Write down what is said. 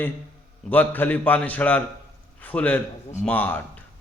গদখালি পানিসাড়ার ফুলের মাঠ।